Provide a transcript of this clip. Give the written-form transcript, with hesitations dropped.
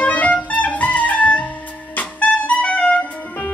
(no speech)